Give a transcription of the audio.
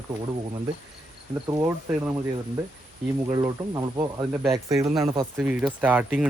തോട് പോകുന്നുണ്ട്. ഇതിന്റെ through out side നമ്മൾ ചെയ്തിട്ടുണ്ട്. ഈ മുകളിലോട്ടും നമ്മളിപ്പോൾ അതിന്റെ ബാക്ക് സൈഡിൽ നിന്നാണ് first video starting.